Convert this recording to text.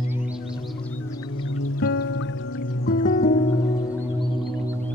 (no speech)